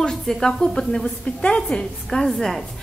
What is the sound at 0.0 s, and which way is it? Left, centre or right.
A woman's voice, centre.